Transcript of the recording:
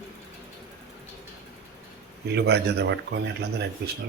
ఇల్లు బాధ్యత పట్టుకొని అట్లంతా నడిపించినారు.